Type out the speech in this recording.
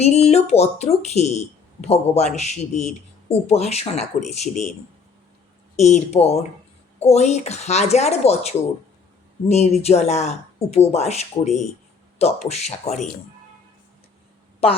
বিল্বপত্র খেয়ে ভগবান শিবের উপাসনা করেছিলেন। এরপর কয়েক হাজার বছর নির্জলা উপবাস করে তপস্যা করেন।